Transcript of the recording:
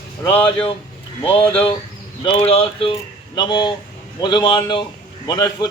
রাজ মধ দৌড়াস্তু নমো মধুমান্য বনস্পতি।